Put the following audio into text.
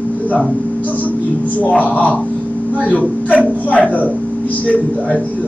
这长，这是比如说啊，那有更快的一些你的 idea。